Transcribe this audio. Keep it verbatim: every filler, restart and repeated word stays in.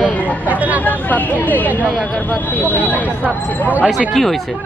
सब चीज होइ है, अगरबत्ती होइ है, सब चीज। ऐसे की होइ छै?